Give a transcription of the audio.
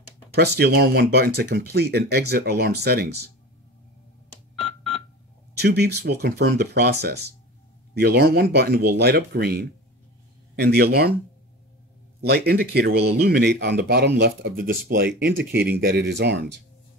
Press the Alarm 1 button to complete and exit alarm settings. Two beeps will confirm the process. The Alarm 1 button will light up green, and the alarm light indicator will illuminate on the bottom left of the display, indicating that it is armed.